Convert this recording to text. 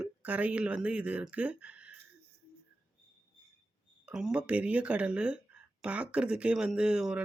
கரையில் வந்து இது இருக்குது. ரொம்ப பெரிய கடல். பார்க்குறதுக்கே வந்து ஒரு.